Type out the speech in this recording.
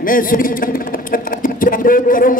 मैं श्री से अनुरोध करूंगा।